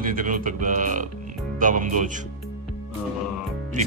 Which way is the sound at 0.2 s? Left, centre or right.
Right.